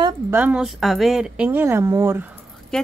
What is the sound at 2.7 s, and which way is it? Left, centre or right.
Speech, centre.